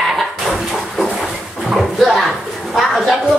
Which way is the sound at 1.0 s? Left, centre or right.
Centre.